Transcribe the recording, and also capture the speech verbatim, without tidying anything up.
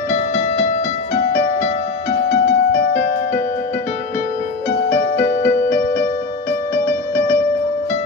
(no speech)